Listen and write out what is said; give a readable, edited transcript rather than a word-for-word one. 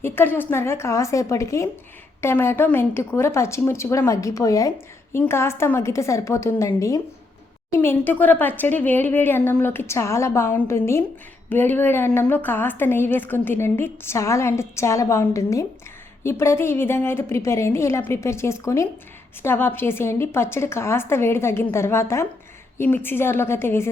ఇక్కడ చూస్తున్నారు కదా, కాసేపటికి టమాటో, మెంతికూర, పచ్చిమిర్చి కూడా మగ్గిపోయాయి. ఇంకాస్త మగ్గితే సరిపోతుందండి. ఈ మెంతికూర పచ్చడి వేడి వేడి అన్నంలోకి చాలా బాగుంటుంది. వేడి వేడి అన్నంలో కాస్త నెయ్యి వేసుకొని తినండి, చాలా అంటే చాలా బాగుంటుంది. ఇప్పుడైతే ఈ విధంగా అయితే ప్రిపేర్ అయింది. ఇలా ప్రిపేర్ చేసుకొని స్టవ్ ఆఫ్ చేసేయండి. పచ్చడి కాస్త వేడి తగ్గిన తర్వాత ఈ మిక్సీ జార్లోకి అయితే వేసే.